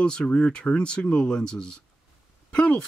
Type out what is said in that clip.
As the rear turn signal lenses. Panel